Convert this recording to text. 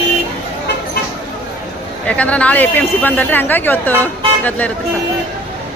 ಯಾಕಂದ್ರೆ ನಾಳೆ APMC ಬಂದಲ್ರಿ, ಹಂಗಾಗಿ ಇವತ್ತು ಗದ್ದಲ ಇರುತ್ತೆ ಸ್ವಲ್ಪ.